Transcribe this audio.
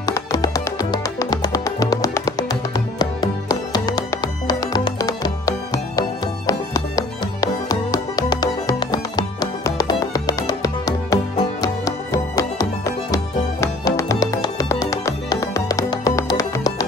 (no speech)